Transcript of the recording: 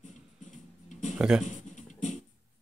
Okay.